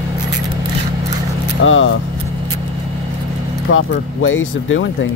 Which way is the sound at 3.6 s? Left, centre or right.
Left.